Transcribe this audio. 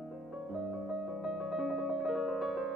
(no speech)